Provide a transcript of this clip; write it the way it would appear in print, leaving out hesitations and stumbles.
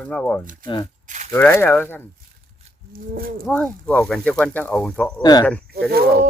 พิ่นมาบอกนี่ เออ ตัวไหนแล้วซั่น โอ้ย เว้ากันจักวันจังเอาเถาะ ว่าซั่น ก็ได้เว้า